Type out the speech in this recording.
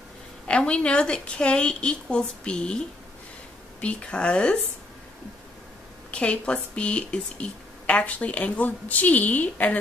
And we know that K equals B because K plus B is actually angle G, and